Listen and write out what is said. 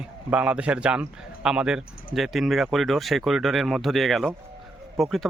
বাংলাদেশের যান আমাদের যে 3 বিঘা করিডোর, সেই করিডোরের মধ্য দিয়ে গেল। প্রকৃত।